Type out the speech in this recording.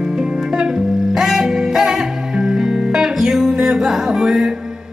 Hey, hey, you never will.